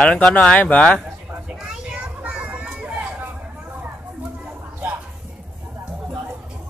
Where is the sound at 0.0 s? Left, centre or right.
Centre.